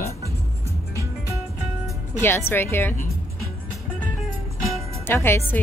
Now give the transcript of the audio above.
Yes, right here. Okay, sweet.